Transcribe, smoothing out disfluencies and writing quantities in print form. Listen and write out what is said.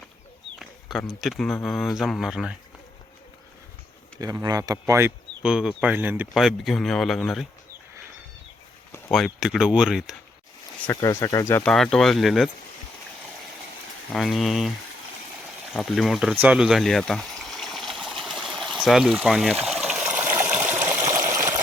कारण तिथनं जमणार नाही. त्यामुळं आता पाईप, पहिल्यांदा पाईप घेऊन यावं लागणार आहे. पाईप तिकडं वर आहेत. सकाळ सकाळचे आता 8 वाजलेले आहेत आणि आपली मोटर चालू झाली. आता चालू आहे पाणी आता.